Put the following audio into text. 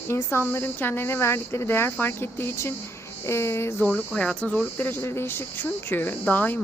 İnsanların kendilerine verdikleri değer fark ettiği için hayatın zorluk dereceleri değişecek. Çünkü daima